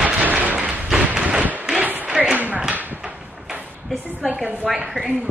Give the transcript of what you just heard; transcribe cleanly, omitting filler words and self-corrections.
This curtain rug. This is like a white curtain.